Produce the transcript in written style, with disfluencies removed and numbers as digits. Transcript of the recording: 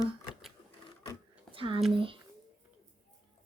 자, 안에.